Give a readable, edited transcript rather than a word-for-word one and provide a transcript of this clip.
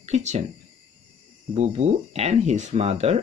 kitchen. Bubu and his mother